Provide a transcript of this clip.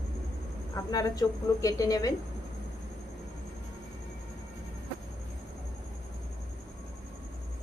আপনারা চোখগুলো কেটে নেবেন।